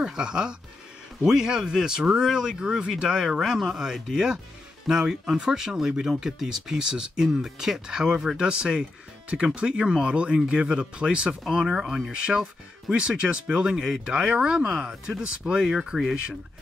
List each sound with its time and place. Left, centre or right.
0.0 s speech: centre